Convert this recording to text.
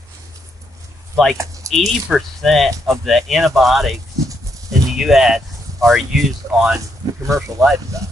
Like 80% of the antibiotics in the U.S. are used on commercial livestock.